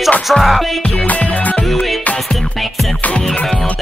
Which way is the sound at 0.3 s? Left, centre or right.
Centre.